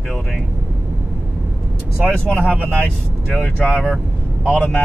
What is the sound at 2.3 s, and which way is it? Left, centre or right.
Speech, right.